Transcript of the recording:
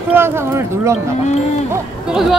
크루아상을 눌렀나 봐. 그거 좋아.